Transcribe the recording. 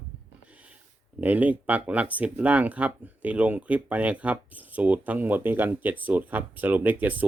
ในเลขปักหลัก10ล่างครับ ที่ลงคลิปไปนะครับ สูตรทั้งหมดมีกัน 7 สูตรครับ สรุปได้7สูตร